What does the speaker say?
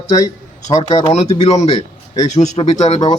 চাই সরকার অনতিবিলম্বে এই সুষ্ঠু বিচারের ব্যবস্থা।